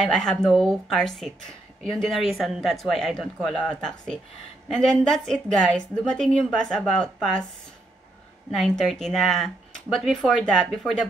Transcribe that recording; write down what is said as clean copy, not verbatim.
I have no car seat. Yun din ang reason that's why I don't call a taxi. And then that's it, guys. Dumating yung bus about past 9:30 na. But before that, before the